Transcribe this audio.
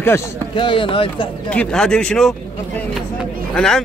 كاش كاين هاي تحت. كيف هذه شنو؟ نعم.